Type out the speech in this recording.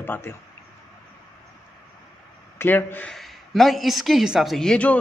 पाते हो। क्लियर ना? इसके हिसाब से ये जो